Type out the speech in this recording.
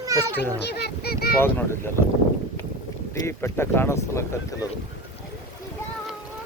ಎಷ್ಟು ಫಾಗ್ ನೋಡಿಲ್ಲೆಲ್ಲ, ಇಡೀ ಬೆಟ್ಟ ಕಾಣಿಸ್ಲಕತ್ತಿಲ್ಲ ಅದು.